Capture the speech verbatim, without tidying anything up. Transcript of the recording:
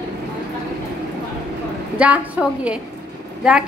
যা শো গিয়ে যা।